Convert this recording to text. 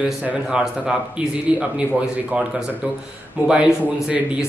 7 hours तक आप easily अपनी वॉइस रिकॉर्ड कर सकते हो मोबाइल फ़ोन से,